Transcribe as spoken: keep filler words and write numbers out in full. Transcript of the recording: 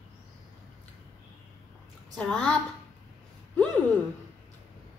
Sarap! Hmm.